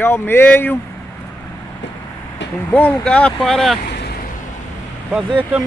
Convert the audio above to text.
Ao meio, um bom lugar para fazer caminho.